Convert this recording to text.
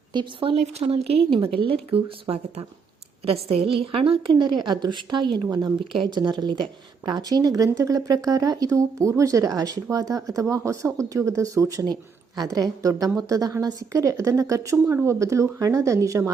Tips for life ಚಾನಲ್ಗೆ ನಿಮಗೆಲ್ಲರಿಗೂ ಸ್ವಾಗತ. ರಸ್ತೆಯಲ್ಲಿ ಹಣ ಕಂಡರೆ ಅದೃಷ್ಟ ಎನ್ನುವ ನಂಬಿಕೆ ಜನರಲ್ಲಿದೆ. ಪ್ರಾಚೀನ ಗ್ರಂಥಗಳ ಪ್ರಕಾರ ಇದು ಪೂರ್ವಜರ ಆಶೀರ್ವಾದ ಅಥವಾ ಹೊಸ ಉದ್ಯೋಗದ ಸೂಚನೆ. ಆದರೆ ದೊಡ್ಡ ಮೊತ್ತದ ಹಣ ಸಿಕ್ಕರೆ ಅದನ್ನು ಖರ್ಚು ಮಾಡುವ ಬದಲು ಹಣದ ನಿಜ.